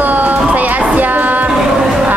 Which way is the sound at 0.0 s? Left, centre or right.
Right.